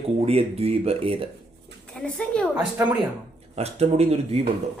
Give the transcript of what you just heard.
കൂടിയ ദ്വീപ് ഏത്? ജനസംഖ്യ. അഷ്ടമുടിയാണോ? അഷ്ടമുടി എന്നൊരു ദ്വീപുണ്ടോ?